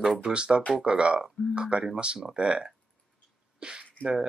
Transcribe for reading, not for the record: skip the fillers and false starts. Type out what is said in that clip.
ブースター効果がかかりますので、で、